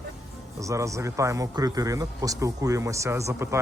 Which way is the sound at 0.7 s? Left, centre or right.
Centre.